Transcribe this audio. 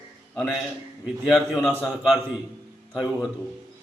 અને વિદ્યાર્થીઓના સહકારથી થયું હતું.